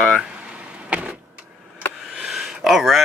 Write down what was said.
All right.